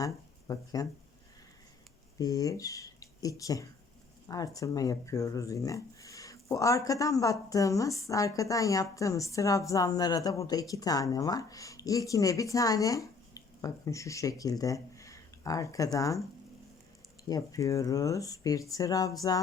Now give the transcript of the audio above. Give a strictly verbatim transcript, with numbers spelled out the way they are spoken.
Bakın bir, iki artırma yapıyoruz yine. Bu arkadan battığımız, arkadan yaptığımız trabzanlara da burada iki tane var. İlkine bir tane, bakın şu şekilde arkadan yapıyoruz bir trabzan.